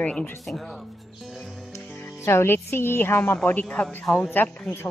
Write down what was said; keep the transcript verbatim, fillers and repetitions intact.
Very interesting. So let's see how my body coat holds up until